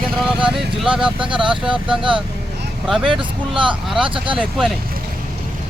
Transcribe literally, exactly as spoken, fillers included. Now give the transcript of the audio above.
కేంద్రంలో కానీ, జిల్లా వ్యాప్తంగా, రాష్ట్ర వ్యాప్తంగా ప్రైవేట్ స్కూళ్ళ అరాచకాలు ఎక్కువైనాయి.